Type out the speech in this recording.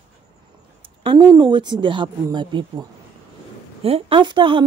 I no know wetin dey happen, my people. Eh? After how